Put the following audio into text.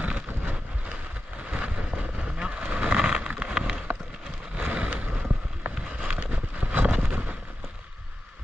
No.